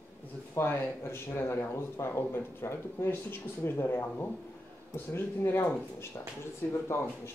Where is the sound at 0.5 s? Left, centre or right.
Left.